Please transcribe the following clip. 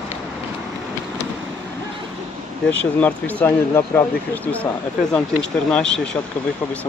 Pierwsze zmartwychwstanie dla prawdy Chrystusa. Efezjan 5:14, Świadkowie Jehowy są.